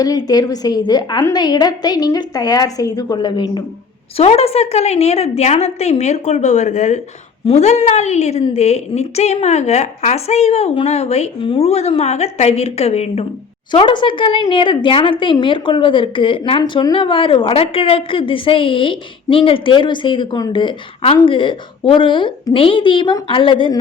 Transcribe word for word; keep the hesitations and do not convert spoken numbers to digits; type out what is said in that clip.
முதலில் தேர்வு செய்து அந்த இடத்தை நீங்கள் தயார் செய்து கொள்ள வேண்டும். சோடசக்கலை நேர தியானத்தை மேற்கொள்பவர்கள் முதல் நாளிலிருந்தே நிச்சயமாக அசைவ உணவை முழுவதுமாக தவிர்க்க வேண்டும். சோடசக்கலை நேர தியானத்தை மேற்கொள்வதற்கு நான் சொன்னவாறு வடகிழக்கு திசையை நீங்கள் தேர்வு செய்து கொண்டு அங்கு ஒரு நெய் தீபம் அல்லது.